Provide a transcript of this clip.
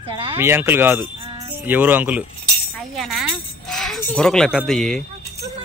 మీ uncle కాదు, ఎవరు uncle. అయ్యానా? గురకలే పెద్దయి.